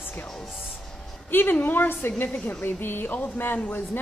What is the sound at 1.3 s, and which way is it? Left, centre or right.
Speech, left.